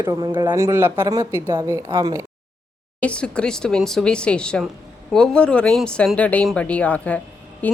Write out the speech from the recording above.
எங்கள் அன்புள்ள பரமபிதாவே, ஆமென். இயேசு கிறிஸ்துவின் சுவிசேஷம் ஒவ்வொருவரையும் சென்றடையும்படியாக.